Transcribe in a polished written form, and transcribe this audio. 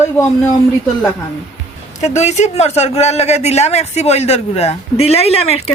অইবো অমনে অমৃতর লাখান। তে দুই চিপ মরচর গুঁড়ার লগে দিলাম এক চিপ অইলদর গুঁড়া। দিলাইলাম 1।